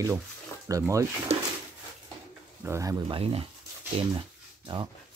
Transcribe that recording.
Luôn, đời mới, đời 27 này, tem này đó.